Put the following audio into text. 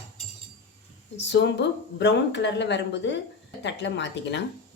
சோம்பு ப்ரௌன் கலரில் வரும்போது தட்டில் மாற்றிக்கலாம்.